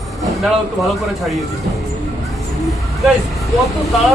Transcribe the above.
দাঁড়াও, একটু ভালো করে ছাড়িয়ে দিই। গাইস, কত।